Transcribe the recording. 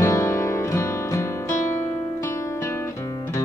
(no speech)